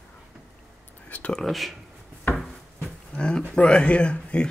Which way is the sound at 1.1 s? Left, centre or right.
Left.